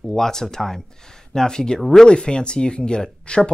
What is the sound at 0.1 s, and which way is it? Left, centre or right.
Speech, centre.